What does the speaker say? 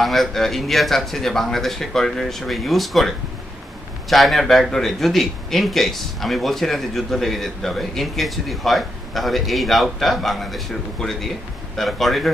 India চাচ্ছে যে বাংলাদেশকে করিডোর হিসেবে ইউজ করে চায়নার ব্যাকডোরে যদি ইন কেস, আমি বলছি না যে যুদ্ধ লেগে যাবে, ইন কেস যদি হয় তাহলে এই রাউটটা বাংলাদেশের উপরে দিয়ে তারা করিডোর।